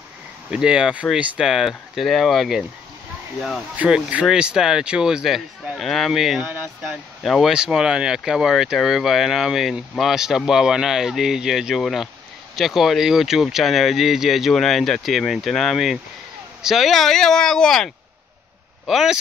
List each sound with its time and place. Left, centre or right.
0.5 s speech: centre
1.4 s speech: centre
3.7 s speech: centre
6.4 s speech: right
6.8 s speech: centre
18.9 s speech: centre